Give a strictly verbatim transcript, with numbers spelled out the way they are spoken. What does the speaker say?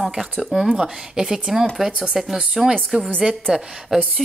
En carte ombre, effectivement, on peut être sur cette notion. Est-ce que vous êtes euh,